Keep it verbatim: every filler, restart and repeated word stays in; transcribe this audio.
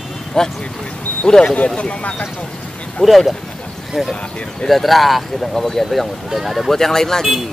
Hah? Udah, udah dihabisin. Udah, udah. Udah terakhir dong kebagian pegang, udah nggak ada buat yang lain lagi.